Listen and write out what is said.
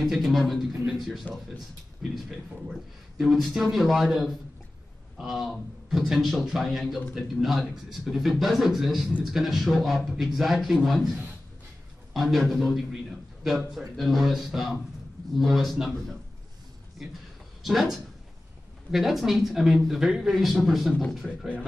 Take a moment to convince yourself it's pretty straightforward. There would still be a lot of potential triangles that do not exist. But if it does exist, it's going to show up exactly once under the low degree node, the lowest number node. Okay? So that's neat. I mean, a very, very super simple trick, right? I'm